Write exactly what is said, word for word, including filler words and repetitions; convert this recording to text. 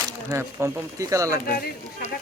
হ্যাঁ, পমপম কি কালার লাগবে? সাদা।